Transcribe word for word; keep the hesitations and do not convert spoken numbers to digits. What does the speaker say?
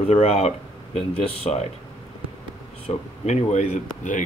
Further out than this side. So anyway, the, the